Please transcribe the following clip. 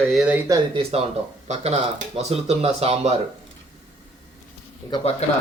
ఏదైతే అది తీస్తూ ఉంటాం. పక్కన మసులుతున్న సాంబారు, ఇంకా పక్కన.